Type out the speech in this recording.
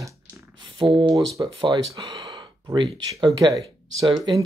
Fours, but fives. Breach. Okay, so in.